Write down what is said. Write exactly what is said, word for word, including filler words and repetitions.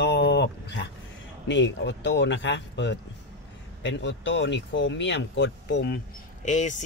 อบค่ะ นี่ออโต้นะคะ เปิด เป็นออโต้นี่โครเมียมกดปุ่ม เอ ซี.